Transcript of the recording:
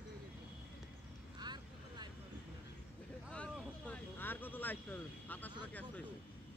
আর কত লাইফ? 2700 টাকা ক্যাশ পাইছে।